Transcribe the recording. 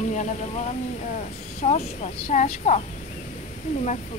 Mi a neve, valami sas vagy sáska? Mindig meg fog.